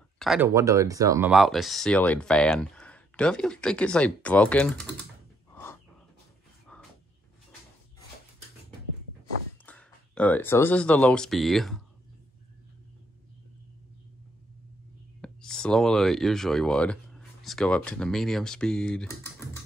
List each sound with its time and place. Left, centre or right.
0.2 s speech: centre
5.5 s a sound: centre
9.7 s speech: centre
15.2 s speech: centre